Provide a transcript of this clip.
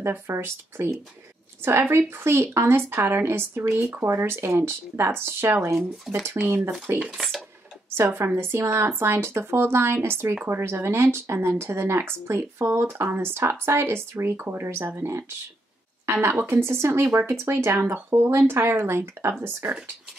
The first pleat. So every pleat on this pattern is 3/4 inch. That's showing between the pleats. So from the seam allowance line to the fold line is 3/4 of an inch, and then to the next pleat fold on this top side is 3/4 of an inch. And that will consistently work its way down the whole entire length of the skirt.